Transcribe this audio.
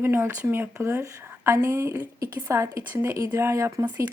Ölçümü yapılır. Annenin ilk 2 saat içinde idrar yapması.